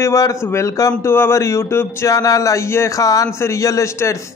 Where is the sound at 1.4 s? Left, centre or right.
Left.